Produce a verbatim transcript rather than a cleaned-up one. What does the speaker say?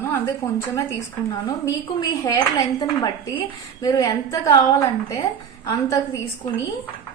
అందుకే కొంచెమే తీసుకున్నాను. మీకు మీ హెయిర్ లెంత్ని బట్టి మీరు ఎంత కావాలంటే అంత తీసుకుని.